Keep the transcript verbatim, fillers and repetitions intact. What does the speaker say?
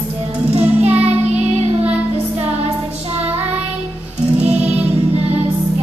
Still look at you like the stars that shine in the sky.